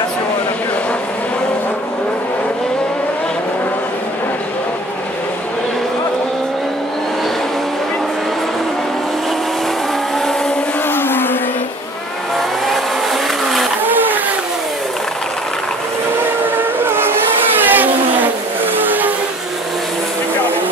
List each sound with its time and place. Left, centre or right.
10.9 s music: left
12.4 s vehicle: centre
13.8 s vehicle: right
16.5 s steam whistle: right
17.6 s vehicle: right